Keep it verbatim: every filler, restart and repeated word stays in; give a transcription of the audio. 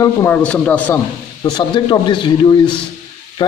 Kumar Basanta Assam. The subject of this video is.